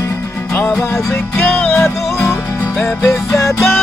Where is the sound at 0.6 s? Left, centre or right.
Left.